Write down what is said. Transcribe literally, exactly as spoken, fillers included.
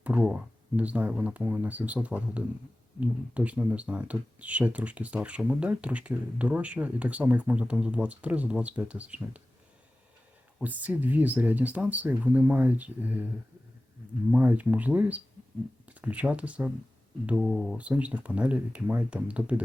Pro. Не знаю, вона, по-моєму, на сімсот ват годин. Ну, точно не знаю. Тут ще трошки старша модель, трошки дорожча, і так само їх можна там за двадцять три, за двадцять п'ять тисяч знайти. Ось ці дві зарядні станції, вони мають, е, мають можливість підключатися до сонячних панелей, які мають там до п'ятдесяти.